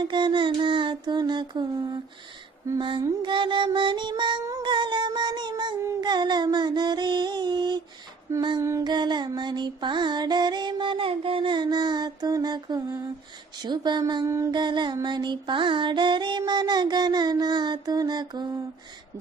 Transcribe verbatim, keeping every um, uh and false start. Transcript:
గణనాథునకు. మంగళమణి మంగళమణి మంగళమనరే, మంగళమణి పాడరే మన గణనాథునకు. శుభమంగళమణి పాడరే మన గణనాథునకు.